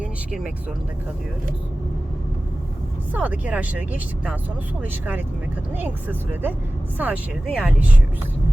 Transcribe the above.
Geniş girmek zorunda kalıyoruz. Sağdaki araçları geçtikten sonra solu işgal etmemek adına en kısa sürede sağ şeride yerleşiyoruz.